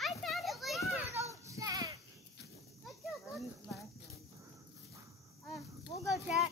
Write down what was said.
I found it leads to an old shack. Let's go look. We'll go check.